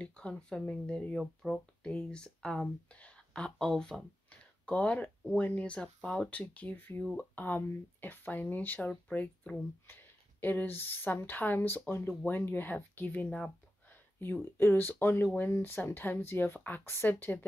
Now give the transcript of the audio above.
Confirming that your broke days are over. God, when He's about to give you a financial breakthrough, it is sometimes only when you have given up. It is only when sometimes you have accepted.